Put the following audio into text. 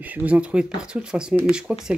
Vous en trouvez de partout de toute façon. Mais je crois que celle